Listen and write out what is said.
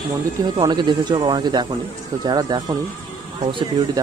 মন্দিরটি হয়তো অনেকে দেখেছো বা অনেকে দেখোনি, তো যারা দেখোনি অবশ্যই ভিডিওটি।